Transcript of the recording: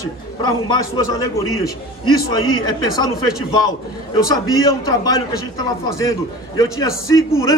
Para arrumar as suas alegorias. Isso aí é pensar no festival. Eu sabia o trabalho que a gente estava fazendo. Eu tinha segurança.